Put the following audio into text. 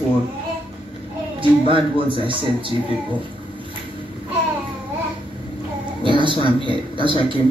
For the bad words I said to you people. Yeah, that's why I'm here. That's why I came.